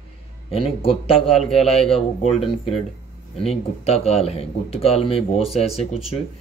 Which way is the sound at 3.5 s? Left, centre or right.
Left.